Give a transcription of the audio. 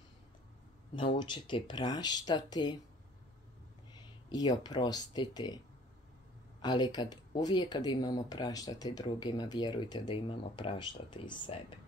Naučiti praštati i oprostiti. Ali uvijek kad imamo praštati drugima, vjerujte da imamo praštati i sebi.